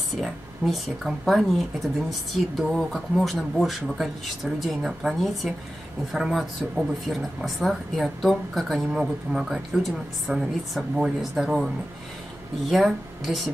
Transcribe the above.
Миссия компании – это донести до как можно большего количества людей на планете информацию об эфирных маслах и о том, как они могут помогать людям становиться более здоровыми. Я для себя